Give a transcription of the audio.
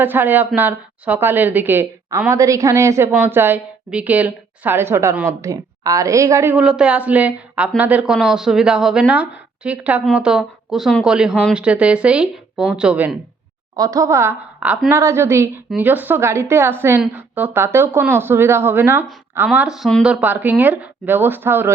ছাড়ে আপনার সকালের দিকে, আমাদের এখানে এসে পৌঁছায় বিকেল 6:30টার মধ্যে। আর এই গাড়িগুলোতে আসলে আপনাদের কোনো অসুবিধা হবে না, ঠিকঠাক মতো কুসুমকলি হোমস্টেতে এসেই পৌঁছবেন। অথবা আপনারা যদি নিজস্ব গাড়িতে আসেন তো তাতেও কোনো অসুবিধা হবে না, আমার সুন্দর পার্কিংয়ের ব্যবস্থাও।